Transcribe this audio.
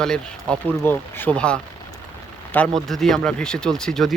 জলের অপূর্ব শোভা, তার মধ্য দিয়ে আমরা ভেসে চলছি। যদি।